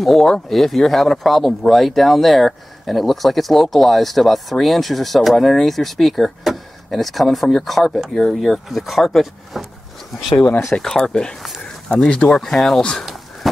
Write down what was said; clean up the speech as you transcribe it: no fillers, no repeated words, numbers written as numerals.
Or if you're having a problem right down there and it looks like it's localized to about 3 inches or so right underneath your speaker, and it's coming from your carpet, the carpet, I'll show you when I say carpet, on these door panels,